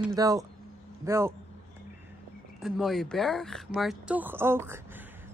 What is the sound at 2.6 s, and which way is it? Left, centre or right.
Speech, centre.